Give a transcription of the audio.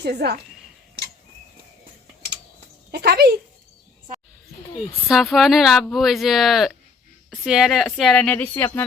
যা খাবি। সাফওয়ানের আব্বু এই যে চেয়ার এনে দিছি আপনার।